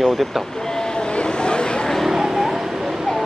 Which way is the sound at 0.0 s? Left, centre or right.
Centre.